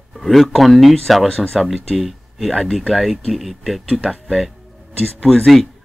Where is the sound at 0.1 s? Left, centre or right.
Centre.